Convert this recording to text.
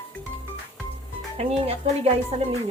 Hanging, actually guys, alam ninyo,